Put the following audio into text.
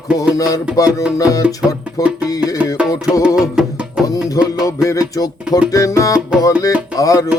আর পারো না ছটফটিয়ে ওঠো, অন্ধ লোভের চোখ ফোটে না বলে আরো।